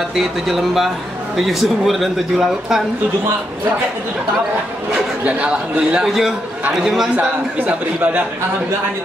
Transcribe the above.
Tujuh lembah, tujuh sumur dan tujuh lautan. 7 tahap. Dan alhamdulillah tujuh mantan bisa beribadah. Alhamdulillah.